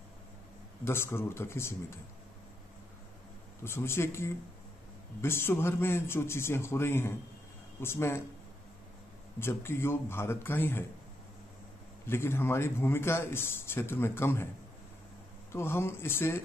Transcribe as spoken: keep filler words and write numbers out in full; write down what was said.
दस करोड़ तक ही सीमित है। तो समझिए कि विश्व भर में जो चीज़ें हो रही हैं उसमें जबकि योग भारत का ही है, लेकिन हमारी भूमिका इस क्षेत्र में कम है, तो हम इसे।